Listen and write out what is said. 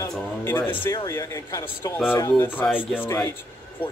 That's a long way. Into this area and kind of stalls out. But we'll probably get like